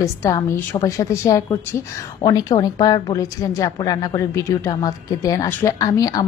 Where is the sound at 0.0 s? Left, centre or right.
Centre.